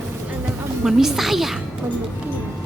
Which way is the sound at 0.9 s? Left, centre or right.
Centre.